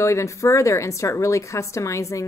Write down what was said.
Go even further and start really customizing